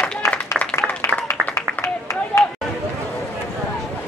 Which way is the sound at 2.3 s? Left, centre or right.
Centre.